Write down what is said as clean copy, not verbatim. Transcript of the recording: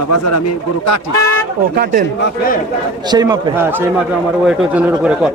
বাজার আমি গরু কাটি। ও কাটেন সেই মাপে? হ্যাঁ, সেই মাপে আমার ওয়েট ওজনের উপরে।